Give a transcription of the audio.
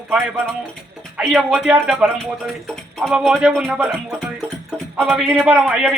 రూపాయి బలము. అయ్య పోతే అర్ధ బలం పోతుంది, అవ్వ పోతే ఉన్న బలం పోతుంది, అవ్వ వీని బలం అయ్య.